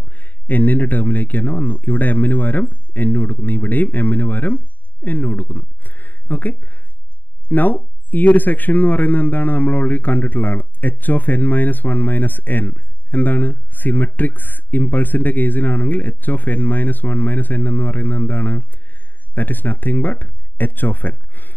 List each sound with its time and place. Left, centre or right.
0.0 s speech: left